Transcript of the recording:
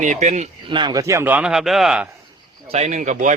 นี่เป็นน้ำกระเทียมดองนะครับ เด้อ ใส่หนึ่งกระบวย